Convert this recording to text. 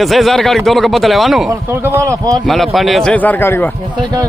SI sir కాడికి తోలకపోతలేవా నువ్వు? మళ్ళీ పండి ఎస్ఐ సార్ కాడికి.